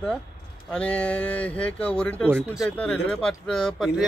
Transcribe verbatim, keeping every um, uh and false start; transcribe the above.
आणि हे एक ओरिएंटल स्कूलच्या इथं रेल्वे पाट पटरी.